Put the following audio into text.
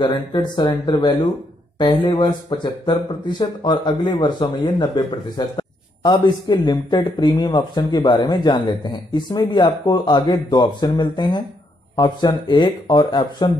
Guaranteed surrender value पहले वर्ष 75% और अगले वर्षों में ये 90%। अब इसके limited premium option के बारे में जान लेते हैं। इसमें भी आपको आगे दो ऑप्शन मिलते हैं, ऑप्शन 1 और ऑप्शन।